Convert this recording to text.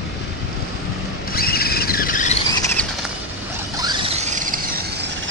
(no speech)